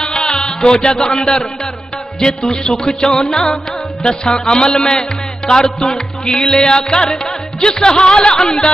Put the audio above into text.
दो जग अंदर जे तू सुख चाहना, दसां अमल मैं कर तू की लिया कर, जिस हाल अंदर।